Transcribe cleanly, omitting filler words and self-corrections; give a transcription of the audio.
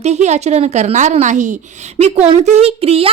कोणतेही आचरण करणार नाही, मी कोणतीही क्रिया.